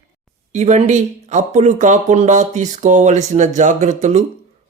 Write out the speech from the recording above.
ఇవండి అప్పులు కాకుండా తీసుకోవలసిన జాగ్రత్తలు.